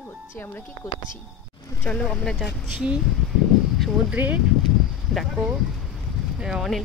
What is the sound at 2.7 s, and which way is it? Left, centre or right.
Speech, centre.